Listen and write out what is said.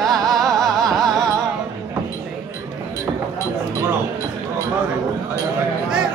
Vámonos.